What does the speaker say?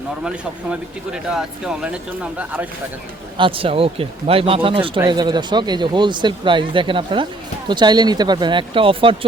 Normally সবসময় বিক্রি করি, এটা আজকে অনলাইনের জন্য আমরা 250 টাকা সেল করি। আচ্ছা, ওকে ভাই, মাথা নষ্ট হয়ে যাবে দর্শক। এই যে হোলসেল প্রাইস দেখেন আপনারা, তো চাইলে নিতে পারবেন। একটা অফার।